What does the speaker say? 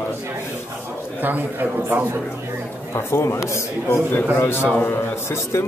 Coming at the boundary. Performance of the browser system.